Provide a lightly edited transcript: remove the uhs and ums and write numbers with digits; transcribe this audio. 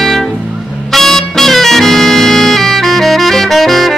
(no speech)